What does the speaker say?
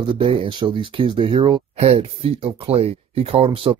The day and show these kids their hero, had feet of clay. He called himself.